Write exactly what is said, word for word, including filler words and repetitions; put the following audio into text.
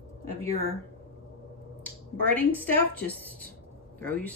Of your breading stuff, just throw you